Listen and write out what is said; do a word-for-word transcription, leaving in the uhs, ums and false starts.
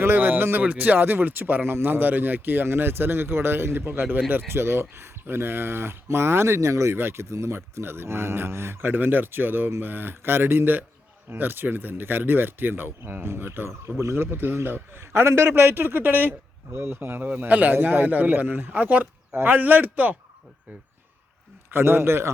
നിങ്ങൾ വരുന്നെന്ന് വിളിച്ച് ആദ്യം വിളിച്ച് പറയണം. എന്നാ എന്താ പറയുക, ഞങ്ങൾക്ക് അങ്ങനെ വെച്ചാൽ നിങ്ങൾക്ക് ഇവിടെ ഇനിയിപ്പോൾ കടുവന്റെ ഇറച്ചിയോ അതോ പിന്നെ മാന് ഞങ്ങൾ ഒഴിവാക്കി തിന്ന് മടുത്തിനത് മാന കടുവന്റെ ഇറച്ചിയോ അതോ ഉം, കരടീന്റെ ഇറച്ചി വേണ്ടി തന്നെ കരടി വരട്ടിയുണ്ടാവും ഉം, കേട്ടോ. അപ്പോൾ പെണ്ണുങ്ങളിപ്പോൾ തിന്നുണ്ടാവും. അവിടെ എന്റെ ഒരു പ്ലേറ്റ് എടുക്കട്ടേ. അല്ല, ഞാൻ അല്ല പറഞ്ഞേ, ആ കുറ അള്ള എടുത്തോ കടുവന്റെ.